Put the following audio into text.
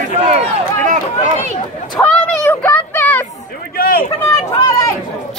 Get up, up. Tommy, you got this! Here we go! Come on, Tommy!